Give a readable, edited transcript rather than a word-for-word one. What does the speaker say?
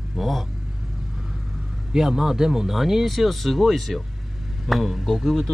もう。いや、まあでも何にせよすごいですよ。うん、極太。